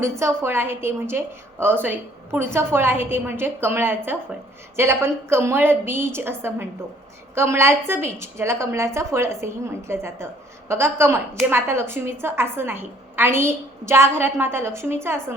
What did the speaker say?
पुढचं फळ आहे ते म्हणजे, सॉरी, पुढचं फळ आहे ते म्हणजे कमळाचं फळ, ज्याला आपण कमळ बीज असं म्हणतो. कमळाचं बीज, ज्याला कमळाचं फळ असेही म्हटलं जातं. बघा, कमळ जे माता लक्ष्मीचं आसन आहे आणि ज्या घरात माता लक्ष्मीचं आसन.